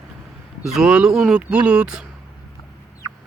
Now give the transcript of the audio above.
Zuhal'ı unut Bulut.